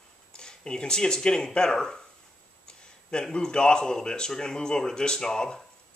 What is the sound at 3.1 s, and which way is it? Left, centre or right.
Speech, centre.